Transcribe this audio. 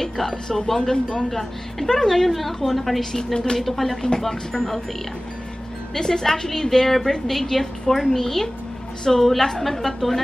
Makeup. So, bonggang-bongga. And parang ngayon lang ako naka-receive ng ganito kalaking box from Althea. This is actually their birthday gift for me. So, last month pa to na.